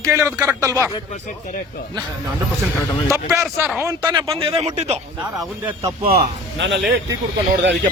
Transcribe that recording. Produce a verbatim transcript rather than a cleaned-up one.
ಕೇಳಿರೋದು correct ಅಲ್ವಾ? Hundred percent correct. ತಪ್ಪ್ಯಾರು sir? ಅವನ್ ತಾನೇ ಬಂದು ಎದೆ ಮುಟ್ಟಿದ್ದು. ಸರ್, ಅವಂದೇ ತಪ್ಪು. ನಾನಲ್ಲಿ ಟೀ ಕುಡ್ಕೊಂಡು ನೋಡಿದೆ, ಅದಕ್ಕೆ.